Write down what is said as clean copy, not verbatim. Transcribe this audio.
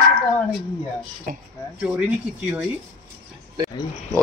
چوری نہیں کیتی ہوئی۔